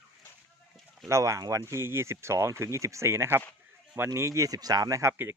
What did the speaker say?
ระหว่างวันที่ 22 ถึง 24 นะครับ วันนี้ 23 นะครับกิจ